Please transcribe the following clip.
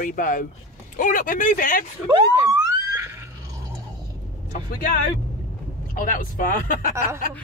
Bow. Oh look, we're moving, Ebs, we're moving. Off we go. Oh, that was far.